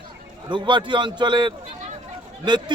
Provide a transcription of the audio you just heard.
রঘুবাটি অঞ্চলের নেতৃত্ব।